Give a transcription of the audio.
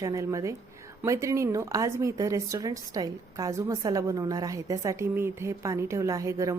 चॅनलमध्ये. मैत्रिणींनो, आज मी इथं रेस्टॉरंट स्टाईल काजू मसाला बनवणार आहे. त्यासाठी मी इथे पाणी ठेवलं आहे गरम.